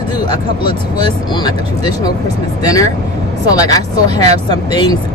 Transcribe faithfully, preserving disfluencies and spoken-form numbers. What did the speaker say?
Do a couple of twists on like a traditional Christmas dinner. So like I still have some things.